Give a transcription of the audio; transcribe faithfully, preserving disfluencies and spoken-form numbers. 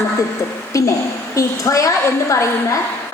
എത്തും. പിന്നെ ഈ ദ്വയ എന്ന് പറയുന്ന.